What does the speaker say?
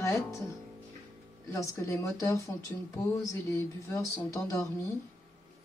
Lorsque les moteurs font une pause et les buveurs sont endormis.